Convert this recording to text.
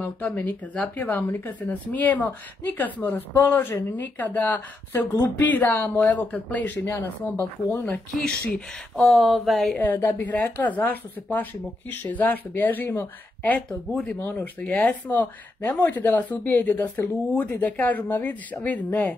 U tome nikad zapjevamo, nikad se nasmijemo, nikad smo raspoloženi, nikada se glupiramo, evo kad plešem ja na svom balkonu, na kiši, da bih rekla zašto se plašimo kiše, zašto bježimo, eto, budimo ono što jesmo, nemojte da vas ubijede da ste ludi, da kažu, ma vidiš, vidi, ne.